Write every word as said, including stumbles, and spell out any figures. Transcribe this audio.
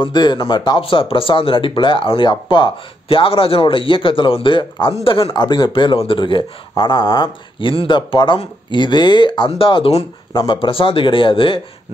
வந்து நம்ம top star Prashanth நடிப்பில் அவனுடைய அப்பா தியாகராஜனோட இயக்கத்தில் வந்து அந்தகன் அப்படிங்கிற பேரில் வந்துட்டு இருக்கு. ஆனால் இந்த படம் இதே அந்தாதூன் நம்ம பிரசாந்த் கிடையாது.